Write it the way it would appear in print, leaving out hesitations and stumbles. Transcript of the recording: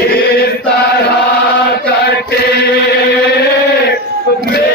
इस तरह कटे।